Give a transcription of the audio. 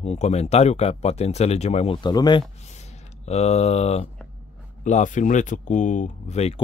Un comentariu, că poate înțelege mai multă lume. La filmulețul cu Vehicle.